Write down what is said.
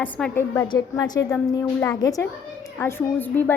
માટે બજેટમાં છે, તમને એવું લાગે છે? આ શૂઝ બી.